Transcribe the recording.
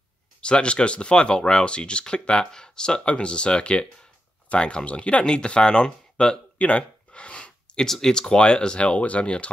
So that just goes to the 5-volt rail, so you just click that, so it opens the circuit, fan comes on. You don't need the fan on, but, you know, it's quiet as hell. It's only a